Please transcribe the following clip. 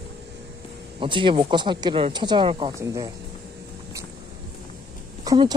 어떻게 먹고 살 길을 찾아야 할 것 같은데. 컴퓨터.